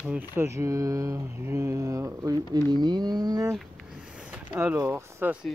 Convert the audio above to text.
Ça, je élimine. Alors, ça c'est.